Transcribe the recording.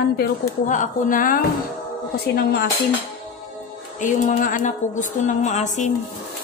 Pero kukuha ako ng kasi ng maasim. Eh, yung mga anak ko gusto ng maasim.